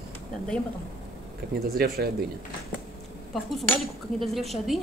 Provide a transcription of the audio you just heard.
Да, даем потом. Как недозревшая дыня. По вкусу Валику, как недозревшая дыня.